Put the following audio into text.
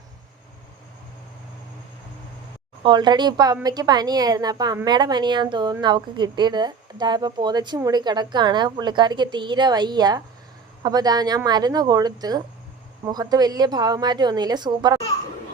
Already ഇപ്പം അമ്മയ്ക്ക് പനിയായിരുന്നു. അപ്പം അമ്മയുടെ പനിയാന്ന് തോന്നുന്നു അവൾക്ക് കിട്ടിയത്. ഇതാ ഇപ്പോൾ പുതച്ച് മൂടി കിടക്കുകയാണ്. പുള്ളിക്കാരിക്ക് തീരെ വയ്യ. അപ്പോൾ ഇതാ ഞാൻ മരുന്ന് കൊടുത്ത്. മുഖത്ത് വലിയ ഭാവമാറ്റമൊന്നുമില്ല. സൂപ്പർ.